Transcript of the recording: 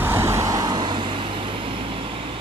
(no speech)